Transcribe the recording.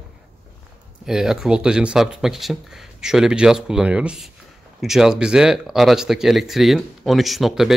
Akü voltajını sabit tutmak için şöyle bir cihaz kullanıyoruz. Bu cihaz bize araçtaki elektriğin 13.5